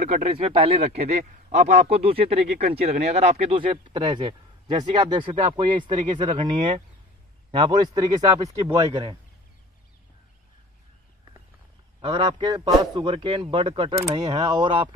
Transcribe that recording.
Cutter इसमें पहले रखे थे, अब आपको दूसरे तरीके की कैंची रखनी है। अगर आपके दूसरे तरह से, जैसे कि आप देख सकते हैं, आपको ये इस तरीके से रखनी है। यहाँ पर इस तरीके से आप इसकी बुआई करें। अगर आपके पास शुगर केन बड कटर नहीं है और आपके